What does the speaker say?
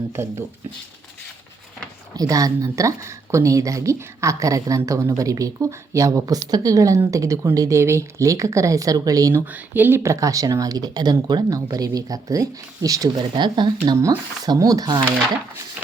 ಅಂಥದ್ದು. ಇದಾದ ನಂತರ ಕೊನೆಯದಾಗಿ ಆಕರ ಗ್ರಂಥವನ್ನು ಬರಿಬೇಕು. ಯಾವ ಪುಸ್ತಕಗಳನ್ನು ತೆಗೆದುಕೊಂಡಿದ್ದೇವೆ, ಲೇಖಕರ ಹೆಸರುಗಳೇನು, ಎಲ್ಲಿ ಪ್ರಕಾಶನವಾಗಿದೆ, ಅದನ್ನು ಕೂಡ ನಾವು ಬರೀಬೇಕಾಗ್ತದೆ. ಇಷ್ಟು ಬರೆದಾಗ ನಮ್ಮ ಸಮುದಾಯದ.